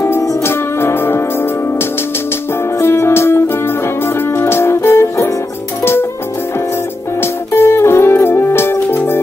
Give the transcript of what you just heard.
(no speech)